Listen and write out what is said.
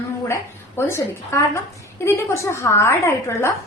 കൂടെ ഒന്ന് ശ്രദ്ധിക്കുക. കാരണം ഇതിന്റെ കുറച്ച് ഹാർഡായിട്ടുള്ള